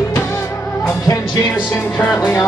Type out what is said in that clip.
I'm Ken Jamieson, currently on.